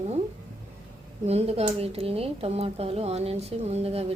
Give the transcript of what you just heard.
ముందుగా వీటిల్ని టమాటాలు, ఆనియన్స్ ముందుగా.